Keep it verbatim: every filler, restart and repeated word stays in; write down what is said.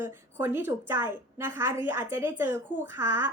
คนที่ถูกใจนะคะ หรืออาจจะได้เจอคู่ค้า